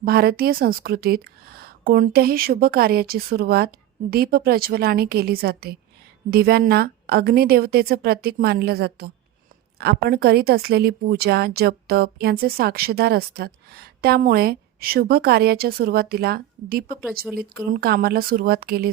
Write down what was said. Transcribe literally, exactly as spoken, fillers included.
भारतीय संस्कृतीत कोणत्याही शुभ कार्याची सुरुवात दीपप्रज्वलनाने केली जाते. दिव्यांना अग्निदेवतेचं प्रतीक मानलं जातं. आपण करीत असलेली पूजा, जपतप यांचे साक्षीदार असतात. त्यामुळे शुभ कार्याच्या सुरुवातीला दीप प्रज्वलित करून कामाला सुरुवात केली.